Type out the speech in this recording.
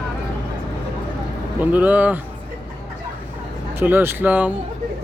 বন্ধুরা, চলে আসলাম।